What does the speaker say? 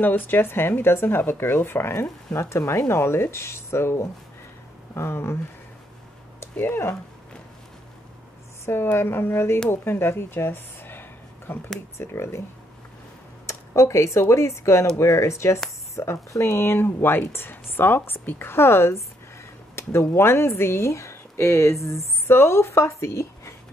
No, it's just him. He doesn't have a girlfriend, not to my knowledge. So, yeah. So I'm really hoping that he just completes it, really. Okay, so what he's gonna wear is just a plain white socks because the onesie is so fussy.